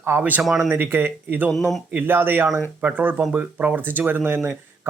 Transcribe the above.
ആവശ്യമാണെന്നിരിക്കെ ഇതൊന്നും ഇല്ലാതെയാണ് petrol pump പ്രവർത്തിച്ചു വരുന്നതെന്ന്.